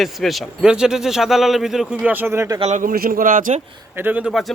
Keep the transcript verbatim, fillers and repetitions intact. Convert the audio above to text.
Special. বেশ, এটা হচ্ছে সাদা লালের ভিতরে খুবই অসাধারণ একটা কালার কম্বিনেশন করা আছে। এটা কিন্তু পাচ্ছেন।